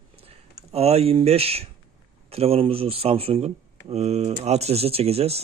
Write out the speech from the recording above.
A25 telefonumuzu Samsung'un hard reset çekeceğiz.